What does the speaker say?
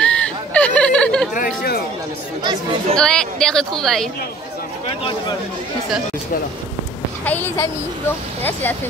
Ouais, des retrouvailles. C'est ça. Hey les amis, bon, là c'est la fin.